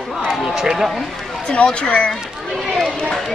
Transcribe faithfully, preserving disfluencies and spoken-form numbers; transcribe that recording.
You trade that one? It's an ultra rare.